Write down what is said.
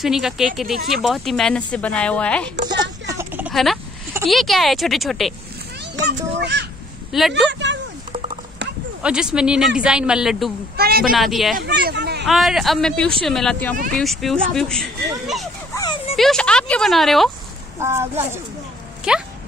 सुनी का केक देखिए, बहुत ही मेहनत से बनाया हुआ है ना। ये क्या है छोटे छोटे लड्डू? और जिसमें ने डिजाइन वाला लड्डू बना दिया है। और अब मैं पीयूष से मिलाती हूँ आपको। पीयूष पीयूष पीयूष पीयूष, आप क्या बना रहे हो? क्या?